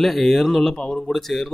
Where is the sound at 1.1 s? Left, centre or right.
Centre.